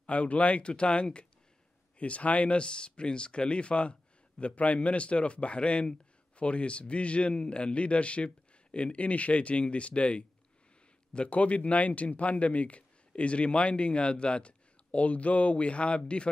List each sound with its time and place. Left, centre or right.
0.0 s a man's voice: left